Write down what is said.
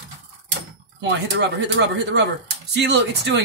Come on, hit the rubber, hit the rubber, hit the rubber. See, look, it's doing